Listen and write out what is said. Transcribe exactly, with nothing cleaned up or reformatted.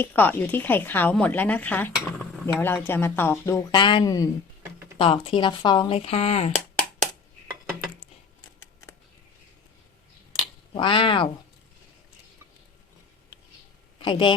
เกาะอยู่ที่ไข่ขาวหมดแล้วนะคะ เดี๋ยวเราจะมาตอกดูกัน ตอกทีละฟองเลยค่ะ ว้าว ไข่แดง